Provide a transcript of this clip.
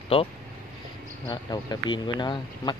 Tốt. Đó, đầu cabin của nó mắt.